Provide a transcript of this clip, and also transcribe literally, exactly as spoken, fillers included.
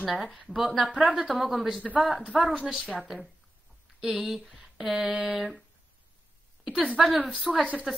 Bo naprawdę to mogą być dwa, dwa różne światy. I, yy, i to jest ważne, by wsłuchać się w te